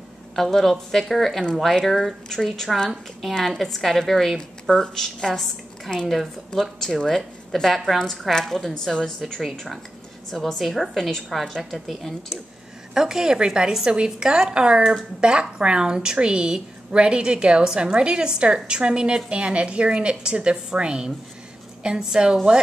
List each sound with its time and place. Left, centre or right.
0.4 s a woman's voice: centre
10.3 s a woman's voice: centre
12.9 s a woman's voice: centre